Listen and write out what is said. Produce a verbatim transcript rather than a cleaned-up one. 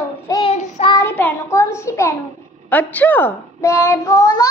फिर साड़ी पहनो, कौन सी पहनो? अच्छा। मैं बोलो।